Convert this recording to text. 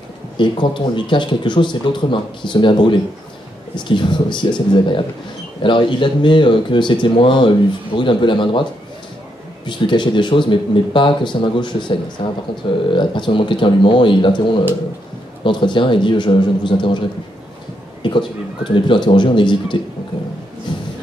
Et quand on lui cache quelque chose, c'est l'autre main qui se met à brûler, ce qui est aussi assez désagréable. Alors il admet que ses témoins lui brûlent un peu la main droite, puissent lui cacher des choses, mais pas que sa main gauche se saigne. Ça, par contre, à partir du moment où quelqu'un lui ment, il interrompt l'entretien et dit je ne vous interrogerai plus. Et quand on n'est plus interrogé, on est exécuté. Donc.